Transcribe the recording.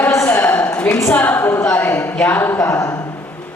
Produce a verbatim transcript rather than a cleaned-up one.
இலவச மின்சாரம் கொடுத்தாரே, யாருக்காக?